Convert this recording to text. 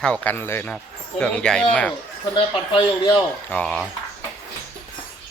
เท่ากันเลยนะครับ เครื่องใหญ่มาก ทนายปัดไฟอย่างเดียว อ๋อ